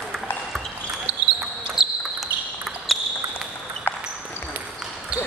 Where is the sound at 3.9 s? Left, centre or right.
Left.